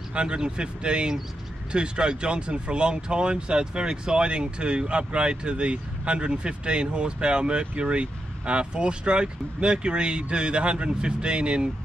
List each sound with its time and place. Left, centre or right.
0.1 s speech: right